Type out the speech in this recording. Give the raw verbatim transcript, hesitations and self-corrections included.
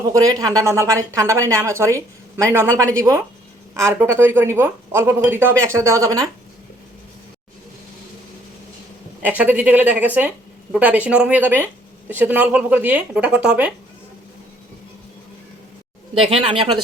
অল্প করে ঠান্ডা নর্মাল পানি, ঠান্ডা পানি না, সরি, মানে নর্মাল পানি দিব আর ডোটা তৈরি করে নিব। অল্প অল্প করে দিতে হবে, একসাথে দেওয়া যাবে না। একসাথে দিতে গেলে দেখা গেছে ডোটা বেশি নরম হয়ে যাবে, তো সেজন্য অল্প অল্প করে দিয়ে ডোটা করতে হবে। দেখেন আমি আপনাদের।